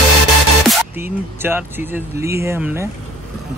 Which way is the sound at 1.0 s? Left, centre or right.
Centre.